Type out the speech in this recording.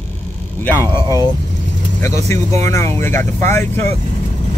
We got, uh-oh. Let's go see what's going on. We got the fire truck.